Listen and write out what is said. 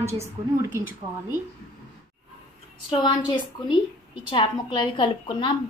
చేసుకుని ఉడికించుకోవాలి. Stove on చేసుకుని ఈ చేప ముక్కలు అవి కలుపుకున్న.